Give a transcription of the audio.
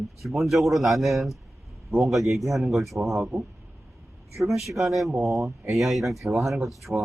기본적으로 나는 무언가 얘기하는 걸 좋아하고 출근 시간에 뭐 AI랑 대화하는 것도 좋아.